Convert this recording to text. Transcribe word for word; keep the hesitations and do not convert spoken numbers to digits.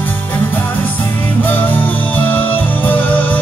Everybody sing, whoa, whoa, whoa.